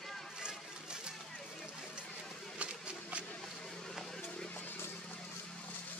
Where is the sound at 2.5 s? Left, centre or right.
Right.